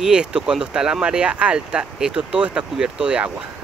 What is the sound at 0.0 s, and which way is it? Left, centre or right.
Speech, centre.